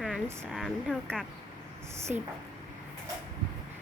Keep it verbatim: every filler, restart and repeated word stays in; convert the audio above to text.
หารสามเท่ากับ สิบ